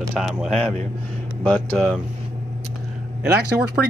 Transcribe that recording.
a time, what have you. But it actually works pretty